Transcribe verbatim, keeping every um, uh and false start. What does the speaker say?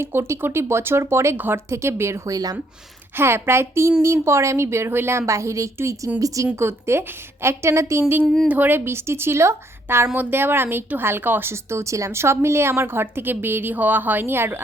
কোটি কোটি বছর পরে ঘর থেকে বের হইলাম। হ্যাঁ, প্রায় তিন দিন পরে আমি বের হইলাম বাহিরে একটু ইচিং বিচিং করতে। একটানা তিন দিন ধরে বৃষ্টি ছিল, তার মধ্যে আবার আমি একটু হালকা অসুস্থও ছিলাম। সব মিলিয়ে আমার ঘর থেকে বেরই হওয়া হয়নি। আর।